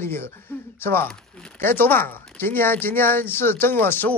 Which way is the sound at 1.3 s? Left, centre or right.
Centre.